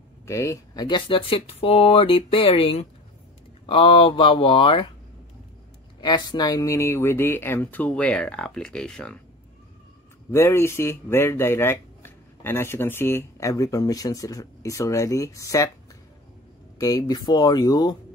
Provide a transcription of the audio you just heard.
Okay, I guess that's it for the pairing of our S9 Mini with the M2Ware application. Very easy, very direct, and as you can see, every permission is already set, okay, before you